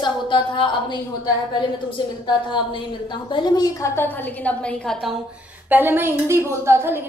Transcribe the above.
होता था, अब नहीं होता है। पहले मैं तुमसे मिलता था, अब नहीं मिलता हूँ। पहले मैं ये खाता था, लेकिन अब नहीं खाता हूँ। पहले मैं हिंदी बोलता था, लेकिन।